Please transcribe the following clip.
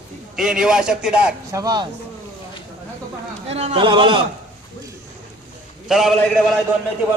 3 युवा शक्ती डाक. शाबास. चला बोला, चला बोला, इकडे बोला. दोन मेथी.